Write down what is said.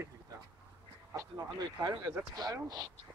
Habt ihr noch andere Kleidung, Ersatzkleidung?